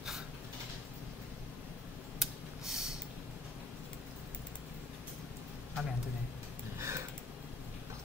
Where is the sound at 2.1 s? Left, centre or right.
Centre.